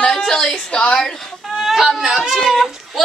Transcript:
Mentally scarred. Come now, sweetie.